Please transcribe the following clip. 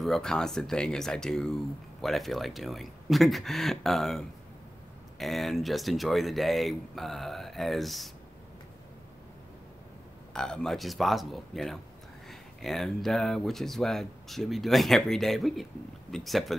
Real constant thing is I do what I feel like doing. And just enjoy the day as much as possible, you know. And which is what I should be doing every day, except for